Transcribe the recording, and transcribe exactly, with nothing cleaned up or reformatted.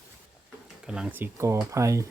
กำลังสิก่อไผ่